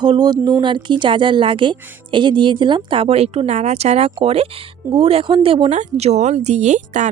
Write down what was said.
হলুদ নুন আর কি যা যা লাগে এই যে দিয়ে দিলাম। তারপর একটু নাড়াচাড়া করে গুড় এখন দেবো না, জল দিয়ে।